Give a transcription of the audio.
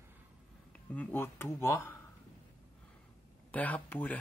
O tubo, ó. Terra pura.